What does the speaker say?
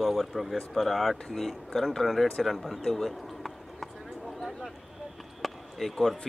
Over progress पर 8 की current run rate से रन बनते हुए एक और।